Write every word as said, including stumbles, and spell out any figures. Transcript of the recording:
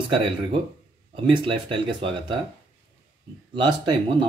ನಮಸ್ಕಾರ ಎಲ್ರಿಗೂ, ಅಮ್ಮೀಸ್ ಲೈಫ್ ಸ್ಟೈಲ್ಗೆ ಸ್ವಾಗತ. ಲಾಸ್ಟ್ ಟೈಮು ನಾವು.